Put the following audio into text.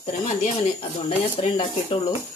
ഇത്രയും മതി അവന്, അതുകൊണ്ടാണ് ഞാൻ ഇത്രയും ഉണ്ടാക്കിയിട്ടുള്ളൂ.